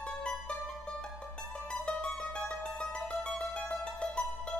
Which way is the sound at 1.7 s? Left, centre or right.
Centre.